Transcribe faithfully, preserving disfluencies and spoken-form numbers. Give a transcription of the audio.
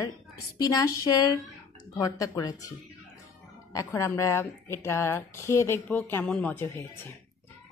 স্পিনাচের ভর্তা করেছি। এখন আমরা এটা খেয়ে দেখব কেমন মজা হয়েছে।